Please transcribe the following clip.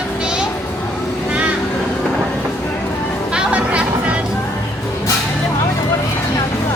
Bao Jackson.